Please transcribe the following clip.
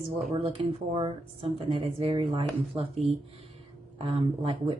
Is what we're looking for, something that is very light and fluffy, like whipped.